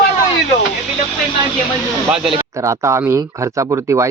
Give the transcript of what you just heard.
तर आता आम्ही खर्चापुरती वाईस.